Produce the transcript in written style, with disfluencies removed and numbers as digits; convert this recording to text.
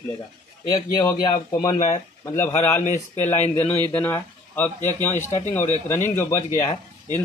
निकलेगा। एक ये हो गया अब कॉमन वायर, मतलब हर हाल में इस पे लाइन देना ही देना है। अब एक यहाँ स्टार्टिंग और एक रनिंग जो बच गया है, इन।